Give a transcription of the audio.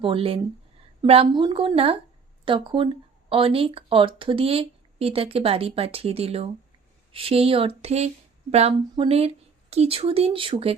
বললেন। ব্রাহ্মণ কন্যা তখন অনেক অর্থ দিয়ে পিতাকে বাড়ি পাঠিয়ে দিল। সেই অর্থে ব্রাহ্মণের কিছুদিন সুখে।